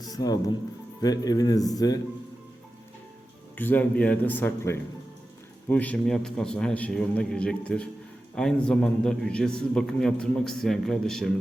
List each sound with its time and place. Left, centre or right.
0.0 s speech: centre
3.6 s a man's voice: centre